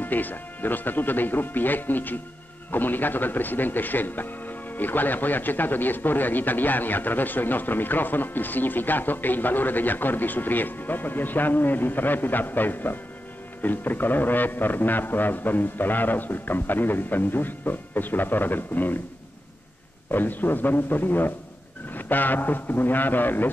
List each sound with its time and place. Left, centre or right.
0.0 s speech: left
20.1 s speech: left